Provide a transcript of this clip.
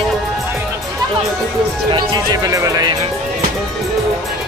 हर चीज़ available है यहाँ।